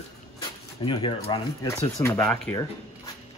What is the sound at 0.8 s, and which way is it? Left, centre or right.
Speech, centre.